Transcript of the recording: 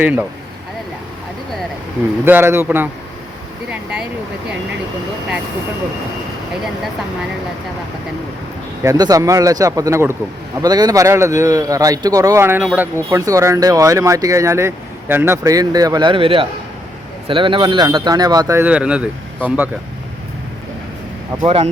ഉണ്ടാവും. അതല്ല, അത് വേറെ. ഇത് വേറെ ഏത് കൂപ്പണാ? ഇത് 2000 രൂപയ്ക്ക് എണ്ണ അടിക്കുമ്പോൾ ക്യാഷ് കൂപ്പൺ കൊടുക്കും. അതിലെന്താ സമ്മാനം ഉള്ളത് വെച്ചാൽ അത് അപ്പം തന്നെ കൊടുക്കും. എന്താ സമ്മാനം ഉള്ളത് വെച്ചാൽ അപ്പം തന്നെ കൊടുക്കും. അപ്പോൾ അതൊക്കെ ഇതിന് പറയാനുള്ളത്, റേറ്റ് കുറവാണെങ്കിലും ഇവിടെ കൂപ്പൺസ് കുറവുണ്ട്. ഓയിൽ മാറ്റി കഴിഞ്ഞാൽ എണ്ണ ഫ്രീ ഉണ്ട്. അപ്പോൾ എല്ലാവരും വരിക. ചില പിന്നെ പറഞ്ഞില്ല, രണ്ടത്താണിയ ഭാഗത്താണ് ഇത് വരുന്നത് പമ്പൊക്കെ. അപ്പോൾ.